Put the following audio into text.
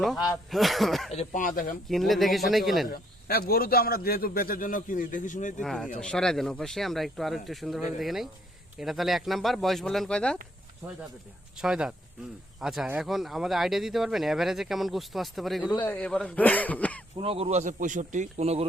হাত, এই যে পা দেখেন। কিনলে দেখে শুনে কিনেন। হ্যাঁ, গরু তো আমরা যেহেতু বেচার জন্য কিনি, দেখে শুনেই তো কিনি আমরা। আচ্ছা, সরাই দেন ওপাশে, আমরা একটু আরো একটু সুন্দরভাবে দেখে নেই। এটা তাহলে এক নাম্বার। বয়স বললেন কয় দাঁত? ছয় দাঁত এটা। ছয় দাঁত। আচ্ছা, এখন আমাদের আইডিয়া দিতে পারবেন এভারেজে কেমন গোস্ত আসতে পারে এগুলো? এগুলো এবারে কোনো গরু আছে 65, কোনো গরু।